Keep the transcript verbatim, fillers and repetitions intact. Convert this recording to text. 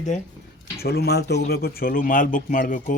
ಇದೆ. ಚಲೋ ಮಾಲ್ ತೊಗೋಬೇಕು, ಚಲೋ ಮಾಲ್ ಬುಕ್ ಮಾಡಬೇಕು.